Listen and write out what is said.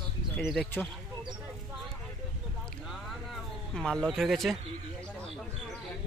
এই যে দেখছো মাল লোড হয়ে গেছে।